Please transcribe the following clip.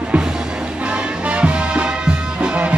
(no speech)